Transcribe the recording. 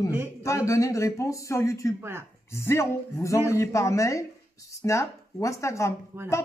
Ne pas donner de réponse sur YouTube. Voilà. Zéro. Vous envoyez par mail, Snap ou Instagram. Voilà. Pas